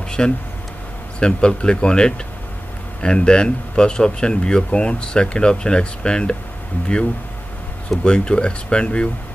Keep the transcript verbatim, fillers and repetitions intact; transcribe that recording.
Option, simple click on it, and then first option view account, second option expand view. So going to expand view.